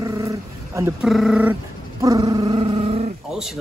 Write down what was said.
En de prrr, prrr. Als je